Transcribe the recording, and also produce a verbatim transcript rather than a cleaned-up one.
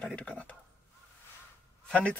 られるかなと。さん列。